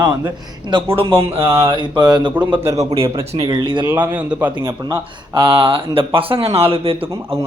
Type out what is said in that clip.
வந்து இந்த குடும்பம், இப்போ இந்த குடும்பத்தில் இருக்கக்கூடிய பிரச்சனைகள் இதெல்லாமே வந்து பார்த்திங்க அப்படின்னா இந்த பசங்க 4 பேர்த்துக்கும் அவங்க.